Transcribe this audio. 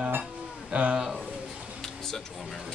Central America.